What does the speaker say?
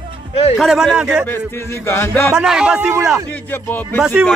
Kale banange. Banange mbasibula. Mbasibula.